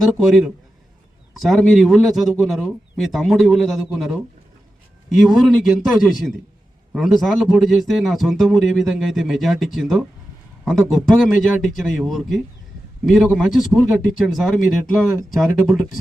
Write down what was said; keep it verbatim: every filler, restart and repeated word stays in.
అందరూ కోరిరు, సార్ మీరు ఈ ఊళ్ళో చదువుకున్నారు, మీ తమ్ముడు ఈ ఊళ్ళో చదువుకున్నారు, ఈ ఊరు నీకు ఎంతో చేసింది. రెండుసార్లు పోటీ చేస్తే నా సొంత ఊరు ఏ విధంగా అయితే మెజార్టీ ఇచ్చిందో అంత గొప్పగా మెజార్టీ ఇచ్చిన ఈ ఊరికి మీరు ఒక మంచి స్కూల్ కట్టించండి సార్, మీరు ఎట్లా చారిటబుల్.